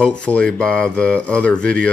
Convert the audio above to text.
Hopefully by the other video.